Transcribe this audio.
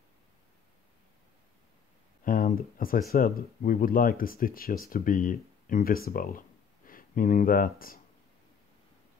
And as I said, we would like the stitches to be invisible, meaning that